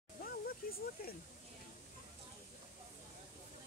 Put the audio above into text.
Wow, look, he's looking.